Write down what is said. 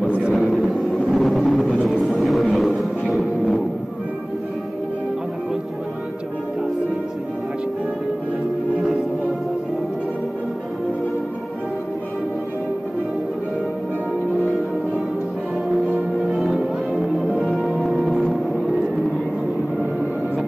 Sytuacja rannych. Prowadzi pilot Piotr. A na końcu będą leciały kasy, czyli Kasia, która jest duży samolot zaraz zobaczę.